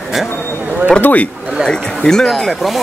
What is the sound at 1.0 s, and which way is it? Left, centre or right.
Speech, left.